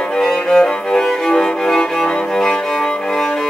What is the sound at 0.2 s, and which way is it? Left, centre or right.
Music, centre.